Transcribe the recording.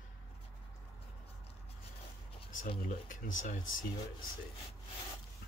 Let's have a look inside, see what it says.